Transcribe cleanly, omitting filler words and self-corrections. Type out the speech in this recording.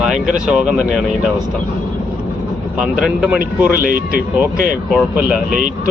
ഭയങ്കര ശോകം തന്നെയാണ് ഇതിന്റെ അവസ്ഥ. 12 മണിക്കൂർ ലേറ്റ്, ഓക്കെ കുഴപ്പമില്ല, ലേറ്റ്.